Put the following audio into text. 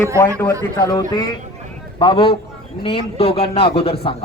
Point वरती चालू होते. बाबू, नेम दोघांना अगोदर सांगा.